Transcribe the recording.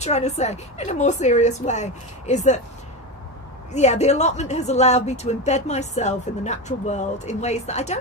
Trying to say in a more serious way is that, yeah, the allotment has allowed me to embed myself in the natural world in ways that I don't